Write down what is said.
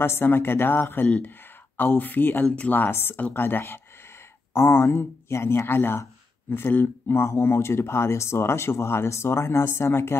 السمكة داخل أو في ال glass القدح. On يعني على، مثل ما هو موجود بهذه الصورة. شوفوا هذه الصورة هنا السمكة.